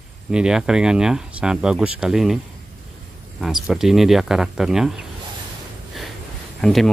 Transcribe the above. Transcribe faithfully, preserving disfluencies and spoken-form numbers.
Ini dia keringannya, sangat bagus sekali ini. Nah, seperti ini dia karakternya. Nanti.